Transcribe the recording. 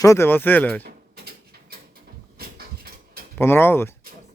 Що ти, Васильович? Понравилось?